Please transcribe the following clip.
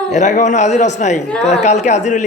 এর আগে কোনো হাজির হস নাই, কালকে হাজির হইলি।